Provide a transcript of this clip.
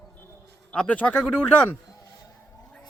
আপনি ছক্কা গুটি উল্টান।